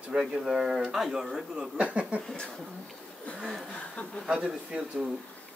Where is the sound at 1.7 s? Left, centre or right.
Right.